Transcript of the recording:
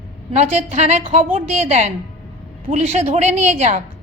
নচেত থানায় খবর দিয়ে দেন, পুলিশে ধরে নিয়ে যাক।